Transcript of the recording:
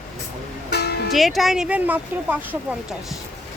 যেটাই নেবেন মাত্র 550।